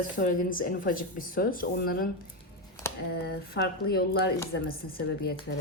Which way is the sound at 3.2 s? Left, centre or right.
Left.